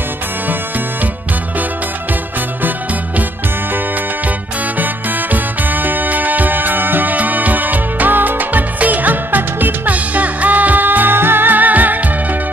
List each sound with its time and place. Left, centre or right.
4.7 s music: right